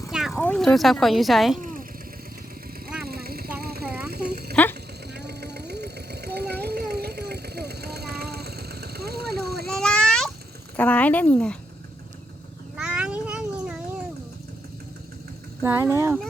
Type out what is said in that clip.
โทรศัพท์ข่อยอยู่ไส น้ำมันจังเหรอ ฮะ น้อยๆนึงนี่คือถูกเวลาแล้วมาดูหลาย กระไรได้นี่นะ ๆลายนี่แค่นี้น้อยหนึ่ง ร้ายแล้ว